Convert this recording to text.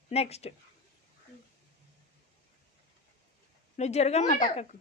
Next నువ్వు జరగమ్మా పక్కకు.